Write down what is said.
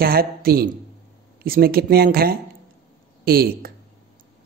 है 3, इसमें कितने अंक हैं? 1।